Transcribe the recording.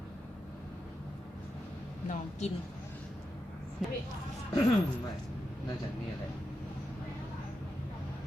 น้องกิน ไม่ น่าจะนี่แหละ